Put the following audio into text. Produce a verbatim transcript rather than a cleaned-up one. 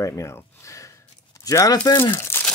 Right meow. Jonathan?